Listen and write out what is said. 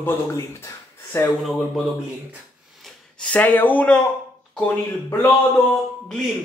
Bodo Glimt. 6-1 col Bodo Glimt. 6-1 con il Bodo Glimt.